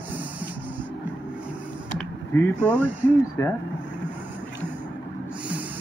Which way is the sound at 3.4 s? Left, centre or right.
Centre.